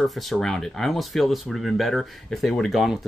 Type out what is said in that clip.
Surface around it. I almost feel this would have been better if they would have gone with the